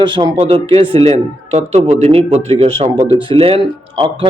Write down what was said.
সম্পাদক কে ছিলেন? তত্ত্ববোধিনী পত্রিকার সম্পাদক ছিলেন অক্ষয়।